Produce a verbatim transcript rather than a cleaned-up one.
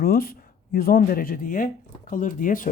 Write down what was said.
yüz on derece diye kalır diye söylüyoruz.